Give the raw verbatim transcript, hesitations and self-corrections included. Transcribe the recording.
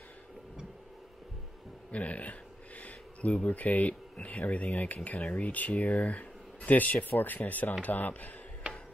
I'm gonna lubricate everything I can kinda reach here. This shift fork's gonna sit on top.